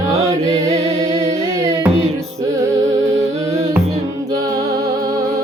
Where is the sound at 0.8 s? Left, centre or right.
Right.